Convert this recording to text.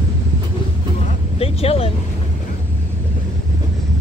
They chilling.